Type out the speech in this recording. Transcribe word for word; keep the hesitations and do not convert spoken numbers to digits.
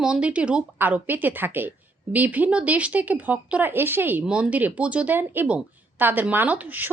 মন্দিরটি রূপ আরও পেতে থাকে। বিভিন্ন দেশ থেকে ভক্তরা এসেই মন্দিরে পুজো দেন এবং তাদের মানত।